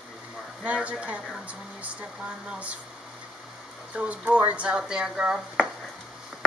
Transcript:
Magic happens when you step on those boards out there, girl.